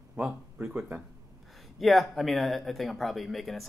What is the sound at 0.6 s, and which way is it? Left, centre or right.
Speech, right.